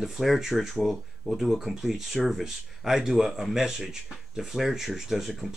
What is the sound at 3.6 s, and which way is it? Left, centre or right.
Speech, centre.